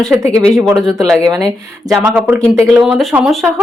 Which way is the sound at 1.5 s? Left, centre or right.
Centre.